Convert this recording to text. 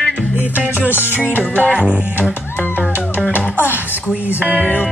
If you just treat her right, squeeze her real.